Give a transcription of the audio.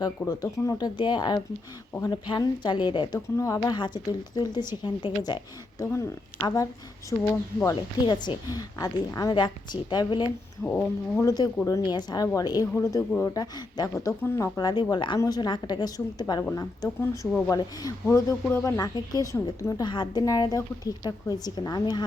গুঁড়ো। তখন ওটা দেয় আর ওখানে ফ্যান চালিয়ে দেয়। তখন ও আবার হাঁচি তুলতে তুলতে সেখান থেকে যায়। তখন আবার শুভ বলে, ঠিক আছে আদি, আমি দেখছি। তাই বলে ও হলুদের গুঁড়ো নিয়ে আসে আর বলে, এই হলুদের গুঁড়োটা দেখো। তখন নকলাদি বলে, আমি ওসব নাকে টাকে শুঁকতে পারবো না। তখন শুভ বলে, হলুদের গুঁড়ো আবার নাকে কে শুঁকে, তুমি একটু হাত দিয়ে নাড়ে দেখো ঠিকঠাক হয়েছে কিনা। আমি হাত।